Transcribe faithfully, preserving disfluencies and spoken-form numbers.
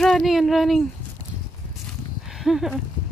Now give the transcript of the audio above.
Running and running.